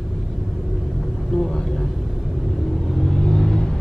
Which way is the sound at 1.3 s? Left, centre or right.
Centre.